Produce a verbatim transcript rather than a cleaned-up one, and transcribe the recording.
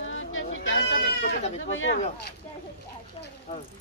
Tôi sẽ.